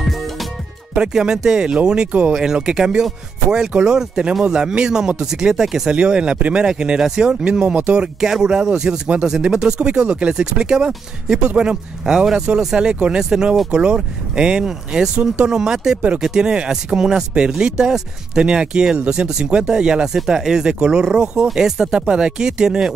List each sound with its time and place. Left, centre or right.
0.9 s speech: centre
6.6 s speech: centre